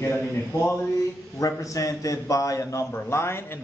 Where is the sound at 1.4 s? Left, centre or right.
Left.